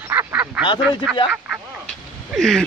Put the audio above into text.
നാസർ കഴിച്ചിട്ടില്ല.